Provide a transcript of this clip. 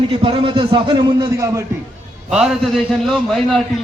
పరమత సహనం ఉన్నది కాబట్టి భారతదేశంలో మైనార్టీలు.